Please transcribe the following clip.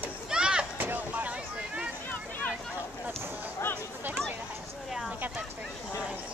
Like at that tree.